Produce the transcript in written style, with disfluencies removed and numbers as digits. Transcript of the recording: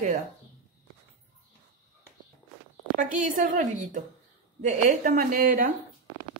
Queda. Aquí hice el rollito. De esta manera.